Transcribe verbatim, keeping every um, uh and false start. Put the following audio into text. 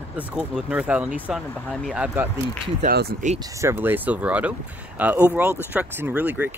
This is Colton with North Island Nissan, and behind me I've got the two thousand eight Chevrolet Silverado. Uh, overall, this truck's in really great